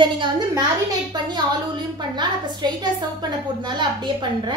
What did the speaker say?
நீங்கள் வந்து மேரினேட் பண்ணி ஆலூலையும் பண்ணலாம். நான் இப்போ ஸ்ட்ரைட்டாக சர்வ் பண்ண போகிறதுனால அப்படியே பண்ணுறேன்.